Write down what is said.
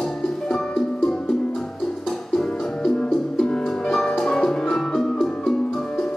(no speech)